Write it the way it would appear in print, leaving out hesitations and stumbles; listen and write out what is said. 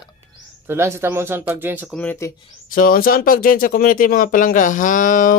Tulan sa tamo unsaon pag-join sa community. So unsaon pag-join sa community, mga palangga? How